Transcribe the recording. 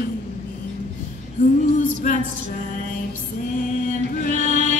Whose broad stripes and bright.